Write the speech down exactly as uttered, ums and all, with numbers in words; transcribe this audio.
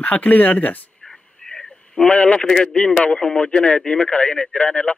Maxaa ka leedihin arrintaas? Maya, lafdiga diin baa wuxuu muujinayaa diimo kale inay jiraan.